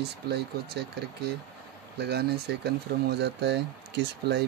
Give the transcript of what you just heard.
इस प्लाई को चेक करके लगाने से कंफर्म हो जाता है कि इस प्लाई।